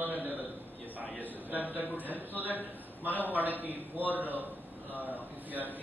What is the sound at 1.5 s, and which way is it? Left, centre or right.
A man's voice, right.